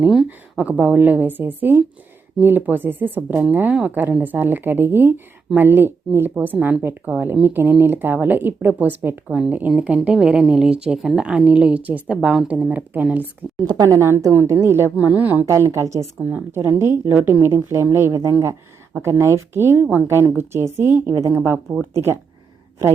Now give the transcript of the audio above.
ఒక బౌల్లో వేసేసి నీళ్ళు పోసేసి శుభ్రంగా ఒక 2 సార్లు కడిగి మళ్ళీ నీళ్ళు పోసి నానబెట్టుకోవాలి. మీకు ఎన్ని నీళ్ళు కావాలో ఇప్పుడే పోసి పెట్టుకోండి, ఎందుకంటే వేరే నీళ్ళు యూజ్ చేయకుండా ఆ నీళ్ళు యూజ్ చేస్తే బాగుంటుంది మిరపకాయ నలుసుకి. చింతపండు నానుతూ ఉంటుంది. ఈలోపు మనం వంకాయలను కాల్చేసుకుందాం. చూడండి, లో టు మీడియం ఫ్లేమ్లో ఈ విధంగా ఒక నైఫ్కి వంకాయను గుచ్చేసి ఈ విధంగా బాగా పూర్తిగా ఫ్రై.